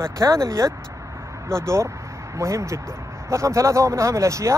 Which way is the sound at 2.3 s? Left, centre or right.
Right.